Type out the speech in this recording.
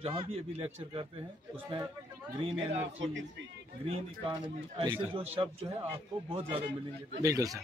जहाँ भी अभी लेक्चर करते हैं, उसमें green energy, green economy, ऐसे जो शब्द जो है आपको बहुत ज़्यादा मिलेंगे। बिल्कुल सर।